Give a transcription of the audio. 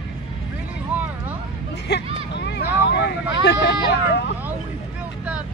Really hard, huh? Now we're gonna show you how we built that.